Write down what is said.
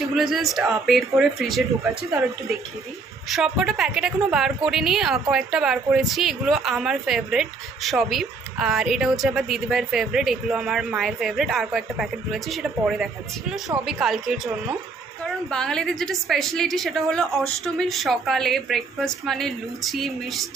এগুলো জাস্ট বের করে ফ্রিজে ঢোকাচ্ছি, তার একটু দেখিয়ে দিই। সবকটা প্যাকেট এখনও বার করিনি, কয়েকটা বার করেছি। এগুলো আমার ফেভারেট সবই, আর এটা হচ্ছে আবার দিদিভাইয়ের ফেভারেট, এগুলো আমার মায়ের ফেভারেট। আর কয়েকটা প্যাকেট রয়েছে, সেটা পরে দেখাচ্ছি। এগুলো সবই কালকের জন্য, কারণ বাঙালিদের যেটা স্পেশালিটি সেটা হলো অষ্টমীর সকালে ব্রেকফাস্ট মানে লুচি, মিষ্টি।